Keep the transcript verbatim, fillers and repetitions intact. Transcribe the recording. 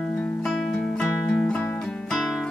(no speech)